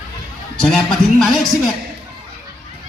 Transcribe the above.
ฉลับมาถึงหมายเลข11